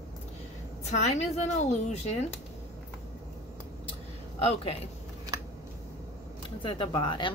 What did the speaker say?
Time is an illusion. Okay. It's at the bottom.